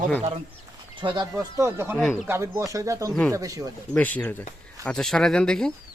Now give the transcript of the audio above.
কারণ 6 দাঁত বয়স তো, যখন একটু গাভীর বয়স হয়ে যায় তখন দুধটা বেশি হয়ে যায়। বেশি হয়ে যায়। আচ্ছা, সরাই দেন দেখি।